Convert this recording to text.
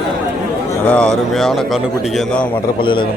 அதான் அருமையான கண்ணுக்குட்டிக்கு தான் மற்றப்பள்ளியில்.